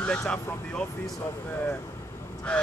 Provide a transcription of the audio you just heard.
Letter from the office of